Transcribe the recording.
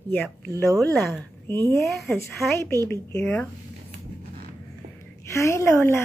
Yep, Lola. Yes. Hi, baby girl. Hi, Lola.